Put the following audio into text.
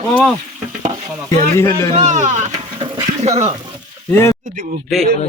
দে।